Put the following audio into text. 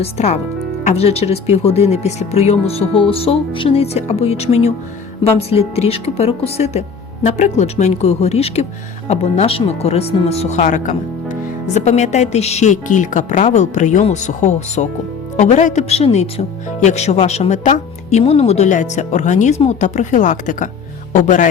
Страви. А вже через півгодини після прийому сухого соку, пшениці або ячменю вам слід трішки перекусити, наприклад, жменькою горішків або нашими корисними сухариками. Запам'ятайте ще кілька правил прийому сухого соку. Обирайте пшеницю, якщо ваша мета – імуномодуляція організму та профілактика. Обирайте